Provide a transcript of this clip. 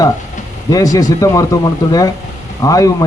தேசிய சித்த மருத்துவமனத்துடைய ஆய்வு.